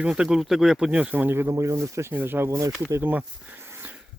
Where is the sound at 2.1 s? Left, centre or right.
Right.